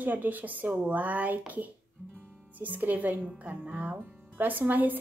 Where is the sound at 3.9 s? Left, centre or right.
Right.